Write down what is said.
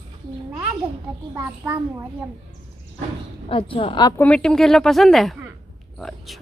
मैं गणपति बाप्पा मोरया। अच्छा, आपको मिट्टी में खेलना पसंद है? हाँ। अच्छा।